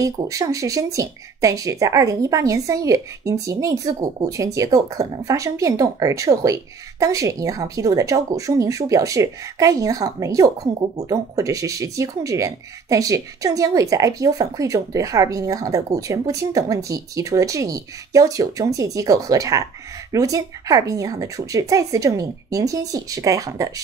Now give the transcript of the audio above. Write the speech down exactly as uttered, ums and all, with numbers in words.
A 股上市申请，但是在二零一八年三月，因其内资股股权结构可能发生变动而撤回。当时银行披露的招股说明书表示，该银行没有控股股东或者是实际控制人。但是证监会在 I P O 反馈中对哈尔滨银行的股权不清等问题提出了质疑，要求中介机构核查。如今，哈尔滨银行的处置再次证明，明天系是该行的。